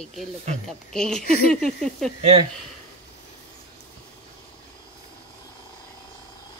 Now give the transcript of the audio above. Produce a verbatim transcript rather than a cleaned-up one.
It look like cupcake. Here.